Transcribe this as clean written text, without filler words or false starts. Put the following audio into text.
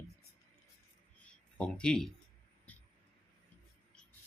คงที่